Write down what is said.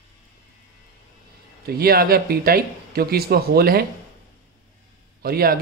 तो ये आ गया पी टाइप क्योंकि इसमें होल है, और ये आ